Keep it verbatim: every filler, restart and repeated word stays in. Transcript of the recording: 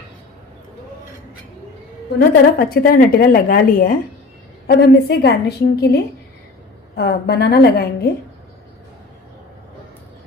दोनों तरफ अच्छी तरह न्यूटेला लगा लिया है। अब हम इसे गार्निशिंग के लिए बनाना लगाएंगे।